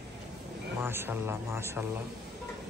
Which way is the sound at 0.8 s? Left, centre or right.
Centre.